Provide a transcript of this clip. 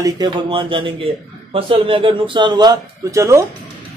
मालिक है, भगवान जानेंगे। फसल में अगर नुकसान हुआ तो चलो।